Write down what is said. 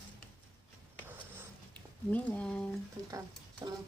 Mina. Bentar, saya mau.